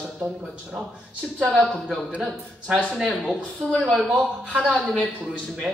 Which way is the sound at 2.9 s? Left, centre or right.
Centre.